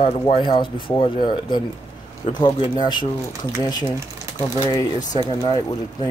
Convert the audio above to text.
The White House before the Republican National Convention conveyed its second night with the theme.